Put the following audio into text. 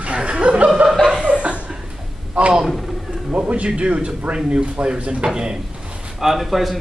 What would you do to bring new players into the game? New players in